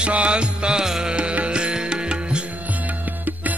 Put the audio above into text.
Shanta.